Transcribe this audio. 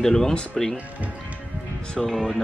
Dalawang spring. So,